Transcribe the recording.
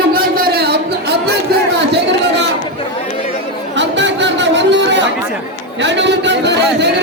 ಕಳ್ತಾರೆ 14,000 Shekhargowda, 14,100 2 ಕಳ್ತಾರೆ.